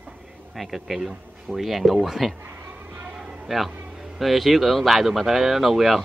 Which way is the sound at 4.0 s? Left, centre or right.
Centre.